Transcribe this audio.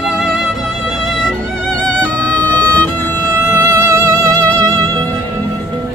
(no speech)